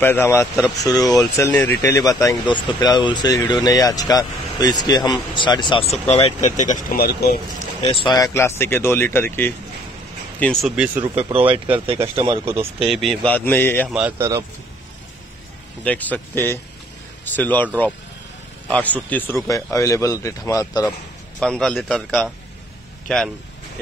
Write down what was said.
Price हमारे तरफ शुरू होलसेल नहीं रिटेल ही बताएंगे दोस्तों, फिलहाल होलसेल वीडियो नहीं है आज का। तो इसके हम 750 प्रोवाइड करते कस्टमर को। ये सोया क्लासिक के 2 लीटर की 320 रुपये प्रोवाइड करते कस्टमर को दोस्तों। ये भी बाद में ये हमारे तरफ देख सकते सिल्वर ड्रॉप 830 रुपये अवेलेबल रेट हमारे तरफ। 15 लीटर का कैन.